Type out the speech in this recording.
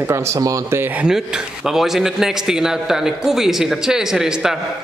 Kanssa mä oon tehnyt. Mä voisin nyt nextiin näyttää niitä kuvia siitä Chaserista.